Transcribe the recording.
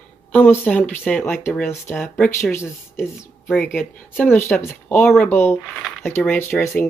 Almost 100% like the real stuff. Brookshire's is very good. Some of their stuff is horrible, like the ranch dressing.